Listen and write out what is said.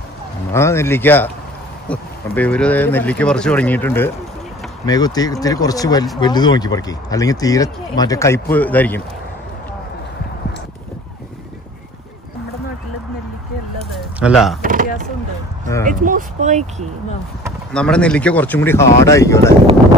ആ നെല്ലിക്ക. അപ്പൊ ഇവര് നെല്ലിക്ക പറിച്ചു തുടങ്ങിയിട്ടുണ്ട്. മേഘ ഇത്തിരി കുറച്ച് വലുത് നോക്കി പറിക്കി, അല്ലെങ്കിൽ തീരെ മറ്റേ കയ്പ് ഇതായിരിക്കും. നമ്മുടെ നാട്ടിലെ നെല്ലിക്ക അല്ലത്. അല്ല, വ്യത്യാസമുണ്ട്. It's more spiky. നമ്മുടെ നെല്ലിക്ക കുറച്ചും കൂടി ഹാർഡായിരിക്കും അല്ലേ?